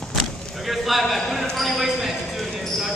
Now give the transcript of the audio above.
Go get a slide back. Put it in front of your waistband. Do it, David.